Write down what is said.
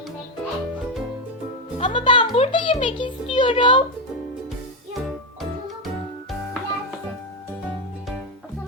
Bekle. Ama ben burada yemek istiyorum. Yok, oturup yersin.